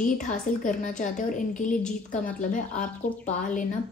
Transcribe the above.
जीत हासिल करना चाहते हैं और इनके लिए जीत का मतलब है आपको पा लेना।